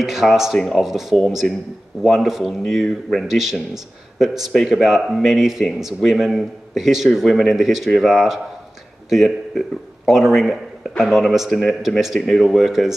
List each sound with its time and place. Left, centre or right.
0.0 s speech: centre